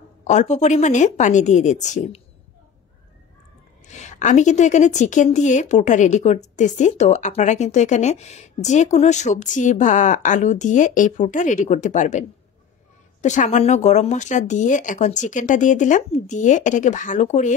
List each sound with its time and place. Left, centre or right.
0.3 s a woman's voice: left
3.8 s a woman's voice: left